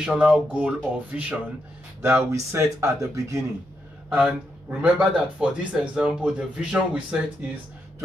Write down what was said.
Goal or vision that we set at the beginning. And remember that for this example, the vision we set is